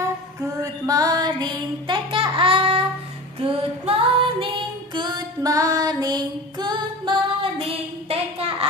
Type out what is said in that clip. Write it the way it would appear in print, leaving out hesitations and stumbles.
Good morning TKA. Good morning, good morning, good morning TKA.